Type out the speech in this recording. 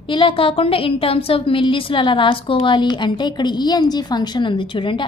ఇలా కాకుండా in terms of మిల్లీస్లో అలా రాసుకోవాలి అంటే ఇక్కడ ENG function ఉంది చూడండి.